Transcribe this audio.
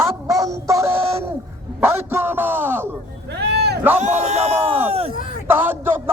আভ্যন্তরীণ বাইতুল মাল, নফল নামাজ, তাহাজ্জুদ।